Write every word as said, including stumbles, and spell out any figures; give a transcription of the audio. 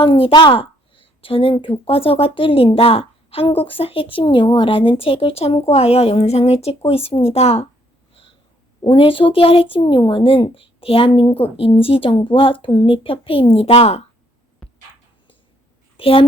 합니다. 저는 교과서가 뚫린다. 한국사 핵심 용어라는 책을 참고하여 영상을 찍고 있습니다. 오늘 소개할 핵심 용어는 대한민국 임시정부와 독립협회입니다. 대한